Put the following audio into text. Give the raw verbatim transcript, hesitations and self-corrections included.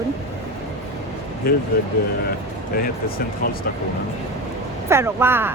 Huvud... eh, Det heter Centralstationen. แฟนบอกว่า